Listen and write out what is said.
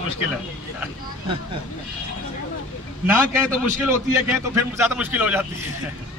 मुश्किल है। ना कहे तो मुश्किल होती है, कहे तो फिर ज़्यादा मुश्किल हो जाती है।